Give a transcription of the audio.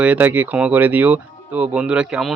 হয়ে থাকে ক্ষমা করে দিও। তো বন্ধুরা কেমন।